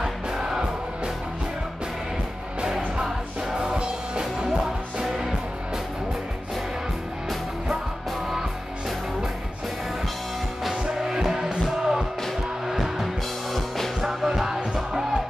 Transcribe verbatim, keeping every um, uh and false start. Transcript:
I know you mean it's I show. Watching, waiting, come on, waiting. Say that's all. Turn the lights on.